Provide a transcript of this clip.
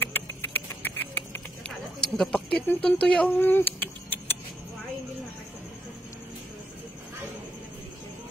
Gapakit ng tuntuya oh.